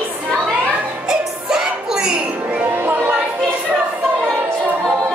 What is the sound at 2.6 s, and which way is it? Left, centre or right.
Music, right.